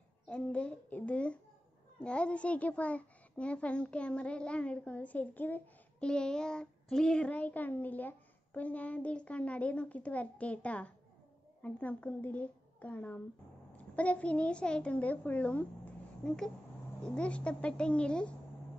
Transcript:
എന്റെ ഇത് ഞാനിത് ശരിക്കും ഇങ്ങനെ ഫ്രണ്ട് ക്യാമറയിലാണ് എടുക്കുന്നത്. ശരിക്കും ഇത് ക്ലിയറായി കാണുന്നില്ല. അപ്പോൾ ഞാൻ ഇതിൽ കണ്ണാടി നോക്കിയിട്ട് വരട്ടെ കേട്ടാ. എന്നിട്ട് നമുക്ക് ഇതിൽ കാണാം. അപ്പോൾ ഇത് ഫിനിഷ് ആയിട്ടുണ്ട് ഫുള്ളും. നിങ്ങൾക്ക് ഇത് ഇഷ്ടപ്പെട്ടെങ്കിൽ.